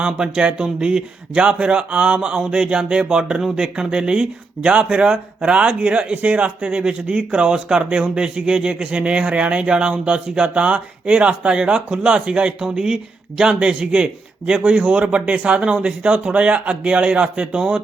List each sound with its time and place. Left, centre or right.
0.0 s speech: centre